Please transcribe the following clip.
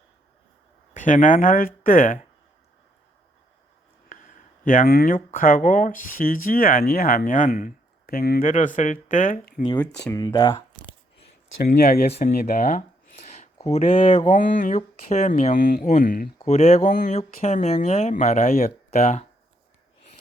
편안할 때 양육하고 쉬지 아니하면 병들었을 때 뉘우친다. 정리하겠습니다. 구례공 육해명운, 구례공 육해명에 말하였다.